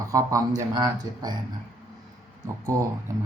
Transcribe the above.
ครอบปั๊ม Yamaha J8 นะ โลโก้ Yamaha.